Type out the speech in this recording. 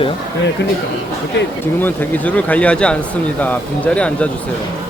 네, 그러니까. 그때 지금은 대기줄을 관리하지 않습니다. 빈자리에 앉아주세요.